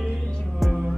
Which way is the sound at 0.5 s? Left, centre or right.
Centre.